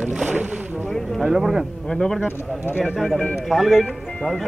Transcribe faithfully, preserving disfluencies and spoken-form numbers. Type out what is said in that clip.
లోపలికి.